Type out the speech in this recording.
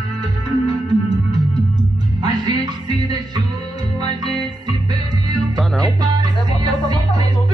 A gente se deixou, a gente se feriu. Tá não. Quiser botar outra, bota outra.